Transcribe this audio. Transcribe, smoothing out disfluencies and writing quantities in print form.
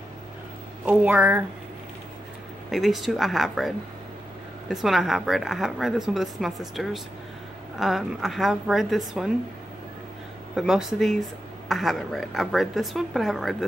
Or like these two I have read. This one I have read. I haven't read this one, but this is my sister's. I have read this one, but most of these I haven't read. I've read this one, but I haven't read this.